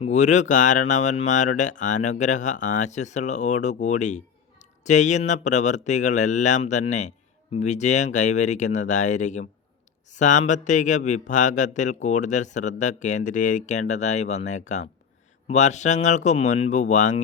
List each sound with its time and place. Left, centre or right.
0.0 s speech: left